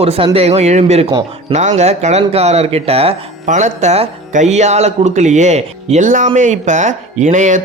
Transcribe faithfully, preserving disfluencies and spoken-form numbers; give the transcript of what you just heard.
ஒரு சந்தேகம் எழும்பியிருக்கும். நாங்கள் கடன்காரர்கிட்ட பணத்தை கையால் கொடுக்கலையே, எல்லாமே இப்போ இணைய.